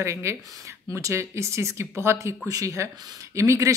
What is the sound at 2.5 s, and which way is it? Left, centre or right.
A woman's voice, right.